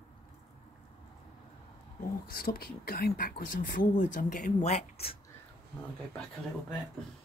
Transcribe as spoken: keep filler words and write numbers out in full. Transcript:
Oh, stop keep going backwards and forwards. I'm getting wet. I'll go back a little bit.